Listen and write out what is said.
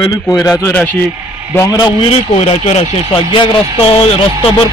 कोयराच्यो राशी, दोंगरा वयरूय कोयराच्यो राशी, सगळ्याक रस्तोभर.